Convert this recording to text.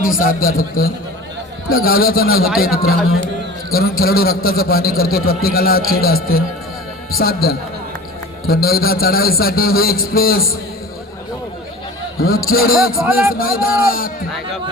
साथ द्या फक्त. आपल्या गावाचं नाव होतोय मित्रांनो, कारण खेळाडू रक्ताचं पाणी करतोय, प्रत्येकाला चीड असते. साथ द्या. पुन्हा एकदा चढाईसाठी एक्सप्रेस, उचेडे एक्सप्रेस मैदानात.